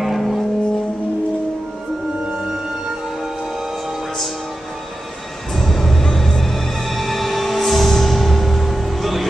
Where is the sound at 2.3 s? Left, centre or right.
Centre.